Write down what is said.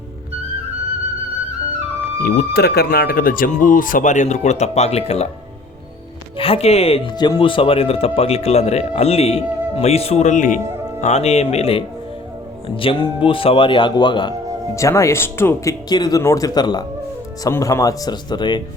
ಈ ಉತ್ತರ ಕರ್ನಾಟಕದ ಜಂಬೂ ಸವಾರಿ ಅಂದರೂ ಕೂಡ ತಪ್ಪಾಗಲಿಕ್ಕಿಲ್ಲ. ಯಾಕೆ ಜಂಬೂ ಸವಾರಿ ಅಂದರೆ ತಪ್ಪಾಗಲಿಕ್ಕಿಲ್ಲ ಅಂದರೆ, ಅಲ್ಲಿ ಮೈಸೂರಲ್ಲಿ ಆನೆಯ ಮೇಲೆ ಜಂಬೂ ಸವಾರಿ ಆಗುವಾಗ ಜನ ಎಷ್ಟು ಕಿಕ್ಕಿರಿದು ನೋಡ್ತಿರ್ತಾರಲ್ಲ, ಸಂಭ್ರಮ ಆಚರಿಸ್ತಾರೆ.